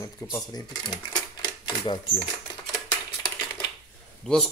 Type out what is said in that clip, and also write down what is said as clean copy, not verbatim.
Né? Porque o passarinho é pequeno. Vou pegar aqui, ó. Duas.